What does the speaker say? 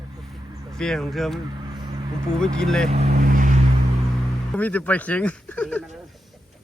เฟียของเธอของปูไม่กินเลย มีแต่ไปเข็ง มาเลย